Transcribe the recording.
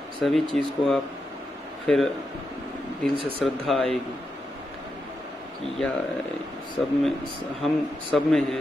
सभी चीज़ को आप फिर दिल से श्रद्धा आएगी कि या सब में, हम सब में हैं।